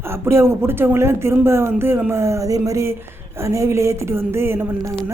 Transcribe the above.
அப்படி அவங்க பிடிச்சவங்களெல்லாம் திரும்ப வந்து நம்ம அதே மாதிரி நேவியில் ஏற்றிட்டு வந்து என்ன பண்ணாங்கன்னா.